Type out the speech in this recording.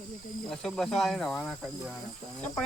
200 200 આવીને રવાના કરી દેવાના.